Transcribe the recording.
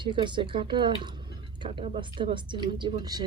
ঠিক আছে, কাটা কাটা বাঁচতে বাঁচতে আমার জীবন শেষ।